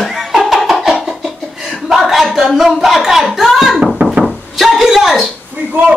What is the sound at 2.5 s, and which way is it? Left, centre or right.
Speech, centre.